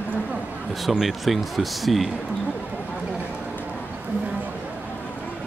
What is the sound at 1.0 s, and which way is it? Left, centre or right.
Speech, centre.